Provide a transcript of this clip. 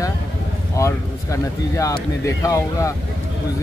और उसका नतीजा आपने देखा होगा। कुछ।